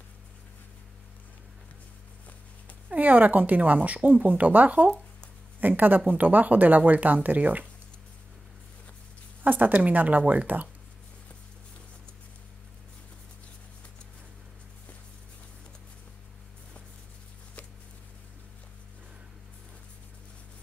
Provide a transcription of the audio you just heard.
Y ahora continuamos un punto bajo en cada punto bajo de la vuelta anterior, hasta terminar la vuelta.